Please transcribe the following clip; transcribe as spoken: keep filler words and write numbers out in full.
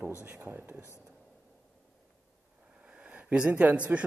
Losigkeit ist. Wir sind ja inzwischen